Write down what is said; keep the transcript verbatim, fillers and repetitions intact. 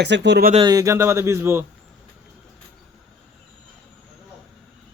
এক ফোর বাদে গান্দা বাদে ভিজবো।